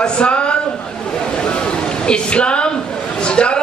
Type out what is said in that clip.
Pasal Islam, sejarah.